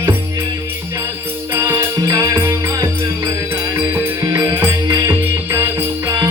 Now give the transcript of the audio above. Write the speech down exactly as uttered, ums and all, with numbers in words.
अंजनीच्या सुता तुला रामाचं वरदान, अंजनीच्या सुता.